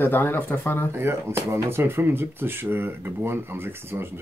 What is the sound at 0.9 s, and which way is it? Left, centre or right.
Speech, right.